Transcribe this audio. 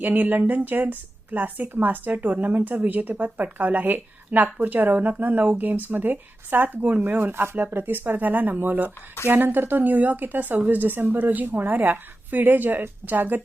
यांनी London chess classic master टुर्नामेंटचं विजेतेपद पटकावलं आहे. नागपूरच्या रौनकनं 9 गेम्समध्ये 7 गुण मिळवून आपल्या प्रतिस्पर्ध्याला नमवलं. यानंतर तो न्यूयॉर्क इथं 26 डिसेंबर रोजी होणाऱ्या फिडे जागतिक.